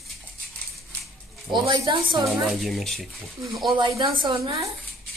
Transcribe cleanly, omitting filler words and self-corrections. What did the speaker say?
Olaydan sonra Mama yeme şekli. Olaydan sonra.